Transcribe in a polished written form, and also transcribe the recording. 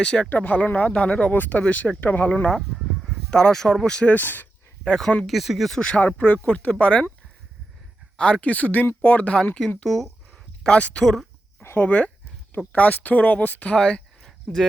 বেশি একটা ভালো না, ধানের অবস্থা বেশি একটা ভালো না, তারা সর্বশেষ এখন কিছু কিছু সার প্রয়োগ করতে পারেন। আর কিছুদিন পর ধান কিন্তু কাস্থর হবে। তো কাস্থর অবস্থায় যে